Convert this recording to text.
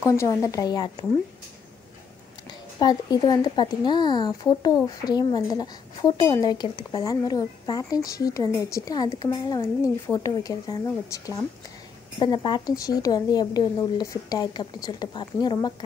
கொஞ்சம் வந்து ட்ரை ஆகட்டும். இப்போ இது வந்து பார்த்திங்கன்னா ஃபோட்டோ ஃப்ரேம் வந்து ஃபோட்டோ வந்து வைக்கிறதுக்கு பதிலாக இந்த மாதிரி ஒரு பேட்டர்ன் ஷீட் வந்து வச்சுட்டு அதுக்கு மேலே வந்து நீங்கள் ஃபோட்டோ வைக்கிறதா இருந்தால் வச்சுக்கலாம். இப்போ இந்த பேட்டர்ன் ஷீட் வந்து எப்படி வந்து உள்ளே ஃபிட் ஆகிருக்கு அப்படின்னு சொல்லிட்டு பார்ப்பீங்க. ரொம்ப.